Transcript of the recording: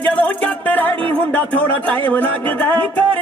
جدوں جٹ ریڈی ہوندا تھوڑا ٹائم لگدا۔ فیر۔